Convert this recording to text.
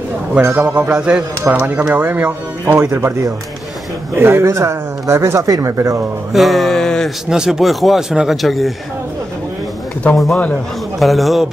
Bueno, estamos con Francés para Manicomio Bohemio. ¿Cómo viste el partido? La defensa firme, pero no se puede jugar, es una cancha que está muy mala para los dos.